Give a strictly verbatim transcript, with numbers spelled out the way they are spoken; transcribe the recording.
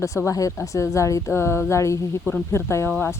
थोडंसं बाहेर असं जाळीत जाळी हे करून फिरता यावं. असं.